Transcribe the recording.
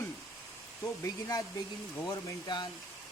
तो बेगिनात बेगीन गव्हर्मेंटान.